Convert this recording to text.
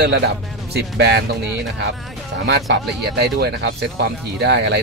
ระดับ 10 band ตรงนี้นะครับ สามารถปรับละเอียดได้ด้วยนะครับ เซตความถี่ได้อะไร